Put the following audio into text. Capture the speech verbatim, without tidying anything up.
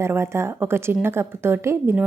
తర్వాత ఒక చిన్న కప్పుతోటి మినుము.